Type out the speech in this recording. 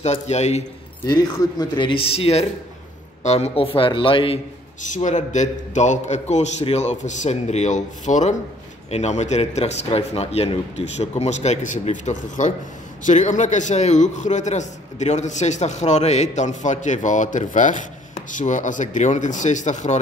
Dat jy hierdie goed moet reduseer of herlei sodat dit dalk 'n kosreël of 'n sinreël vorm, en dan moet jy dit terugskryf na een hoek toe. So kom ons kyk asseblief tog gou-gou. So die oomblik as jy 'n hoek groter as 360 grade het, dan vat jy water weg. So as ek 360 grade